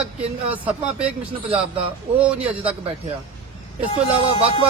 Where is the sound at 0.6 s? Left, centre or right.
Centre.